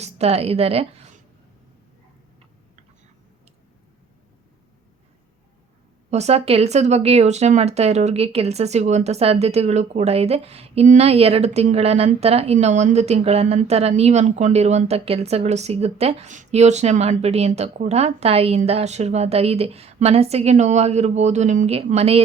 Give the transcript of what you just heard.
ಇದ್ದಾರೆ. ಹೊಸ ಕೆಲಸದ ಬಗ್ಗೆ ಯೋಚನೆ ಮಾಡ್ತಾ ಇರೋರಿಗೆ ಕೆಲಸ ಸಿಗುವಂಥ ಸಾಧ್ಯತೆಗಳು ಕೂಡ ಇದೆ. ಇನ್ನು 2 ತಿಂಗಳ ನಂತರ, ಇನ್ನು 1 ತಿಂಗಳ ನಂತರ ನೀವು ಅಂದ್ಕೊಂಡಿರುವಂಥ ಕೆಲಸಗಳು ಸಿಗುತ್ತೆ. ಯೋಚನೆ ಮಾಡಬೇಡಿ ಅಂತ ಕೂಡ ತಾಯಿಯಿಂದ ಆಶೀರ್ವಾದ ಇದೆ. ಮನಸ್ಸಿಗೆ ನೋವಾಗಿರ್ಬೋದು ನಿಮಗೆ ಮನೆಯಲ್ಲಿ.